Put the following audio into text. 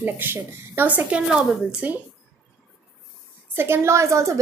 Reflection. Now second law we will see. Second law is also